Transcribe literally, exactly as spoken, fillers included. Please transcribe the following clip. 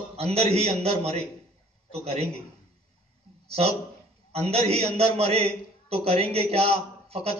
अंदर ही अंदर मरे तो करेंगे, सब अंदर ही अंदर मरे तो करेंगे क्या, फकत।